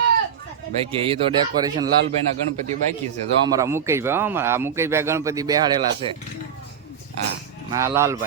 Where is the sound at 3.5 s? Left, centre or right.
Centre.